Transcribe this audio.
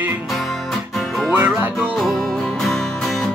Go where I go.